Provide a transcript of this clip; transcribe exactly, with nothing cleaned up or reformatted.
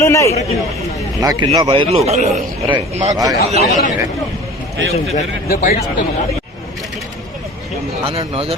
ఉన్నాయి. నా కింద వైర్లు అరే. అన్నట్టు.